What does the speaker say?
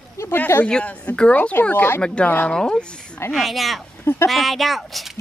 Yeah, but Well, you girls work at McDonald's. I know, but I don't.